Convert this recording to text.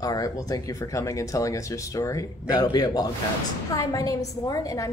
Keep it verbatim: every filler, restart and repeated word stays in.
All right, well, thank you for coming and telling us your story. That'll be at Wildcats. Hi, my name is Lauren, and I'm